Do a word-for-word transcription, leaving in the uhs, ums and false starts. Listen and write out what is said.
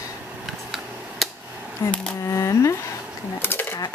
And then I'm gonna attach.